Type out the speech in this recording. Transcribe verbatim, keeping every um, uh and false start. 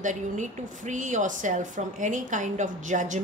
That you need to free yourself from any kind of judgment.